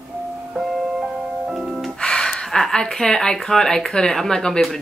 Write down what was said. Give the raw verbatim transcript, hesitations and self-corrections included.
I, I can't, I can't, I couldn't. I'm not gonna be able to.